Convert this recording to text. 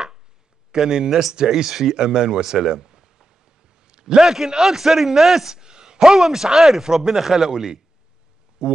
كان الناس تعيش في أمان وسلام. لكن أكثر الناس هو مش عارف ربنا خلقه ليه.